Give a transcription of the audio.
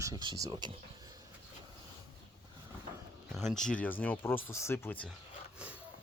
Як 6 років. Ганчір'я, з нього просто сиплеться.